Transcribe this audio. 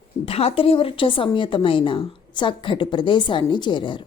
ధాత్రి వృక్ష సంయుతమైన చక్కటి ప్రదేశాన్ని చేరారు.